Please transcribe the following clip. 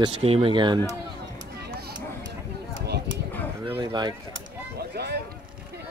This game again. I really like.